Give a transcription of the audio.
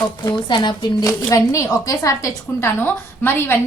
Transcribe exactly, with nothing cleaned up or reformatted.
పప్పు, శనగపిండి ఇవన్నీ ఒకేసారి తెచ్చుకుంటాను. మరి ఇవన్నీ.